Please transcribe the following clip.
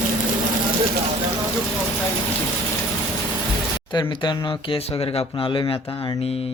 तर मित्रांनो, केस वगैरे कापून आलो आहे मी आता आणि.